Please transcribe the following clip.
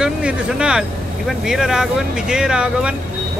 என்று சொன்னால் இவன் வீரராகவன், விஜயராகவன்.